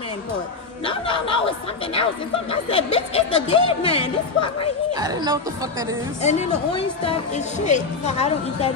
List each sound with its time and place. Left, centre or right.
0.8 s speech: centre
2.5 s speech: centre
5.0 s speech: centre
6.2 s a woman's voice: centre